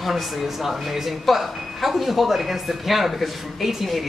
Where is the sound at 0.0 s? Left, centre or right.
Centre.